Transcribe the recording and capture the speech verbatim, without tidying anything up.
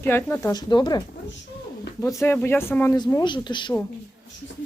П'ять, Наташ, добре? Хорошо. Бо це, бо я сама не зможу, ти що?